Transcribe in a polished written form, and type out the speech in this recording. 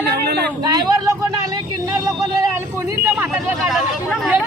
Driver लोक आले, किन्नर लोक आले, कोणी त्या म्हातारीला काढलं नाही.